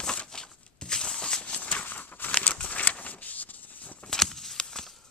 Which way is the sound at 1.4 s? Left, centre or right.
Left.